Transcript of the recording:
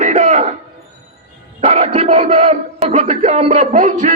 না। তারা কি বলবেন? পক্ষ থেকে আমরা বলছি।